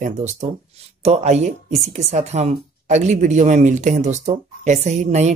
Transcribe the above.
हैं दोस्तों। तो आइए इसी के साथ हम अगली वीडियो में मिलते हैं दोस्तों, ऐसे ही नए।